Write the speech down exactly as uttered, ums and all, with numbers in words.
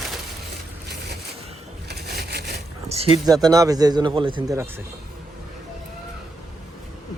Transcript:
শীত যাতে না ভেজে এই জন্য পলিথিন দিয়ে রাখছে।